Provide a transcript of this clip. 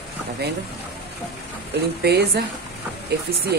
Tá vendo? Limpeza, eficiência.